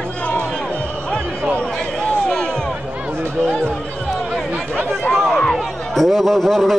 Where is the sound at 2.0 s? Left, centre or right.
Centre.